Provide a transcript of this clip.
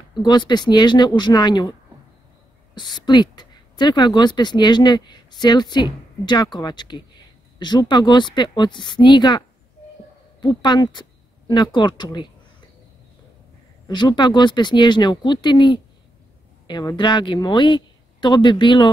Gospe Snježne u Žnanju, Split, Crkva Gospe Snježne, Selci Đakovački, Župa Gospe od Sniga Pupant na Korčuli, Župa Gospe Snježne u Kutini. Evo, dragi moji, to bi bilo.